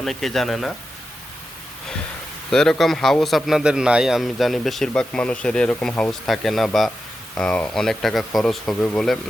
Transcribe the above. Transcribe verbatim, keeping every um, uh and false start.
অনেকে জানে না। তো এরকম হাউস আপনাদের নাই, আমি জানি বেশিরভাগ মানুষের এরকম হাউস থাকে না বা অনেক টাকা খরচ হবে বলে।